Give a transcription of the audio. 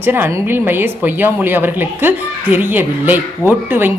அன்பில் மகேஷ் பொய்யாமொழி அவர்களுக்கு தெரியவில்லை. ஓட்டு வங்கி.